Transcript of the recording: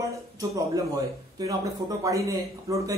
પણ જો પ્રોબ્લેમ હોય તો એનો આપણે ફોટો પાડીને અપલોડ.